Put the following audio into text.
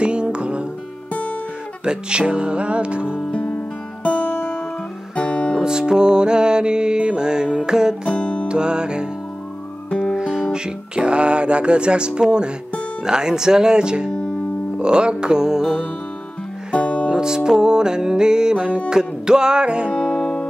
Dincolo, pe celălalt drum, nu spune nimeni cât doare. Și chiar dacă ți-ar spune, n-ai înțelege oricum. Nu-ți spune nimeni cât doare.